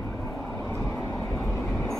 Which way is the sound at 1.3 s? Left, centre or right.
Left.